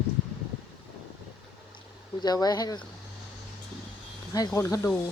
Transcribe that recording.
กูจะไว้ให้คนเขาดู